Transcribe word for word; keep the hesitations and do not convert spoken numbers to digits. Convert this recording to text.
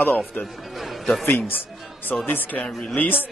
Of the, the fins. So this can release.